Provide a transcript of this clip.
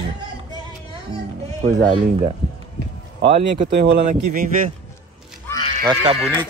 Coisa linda. Olha a linha que eu tô enrolando aqui, vem ver. Vai ficar bonito.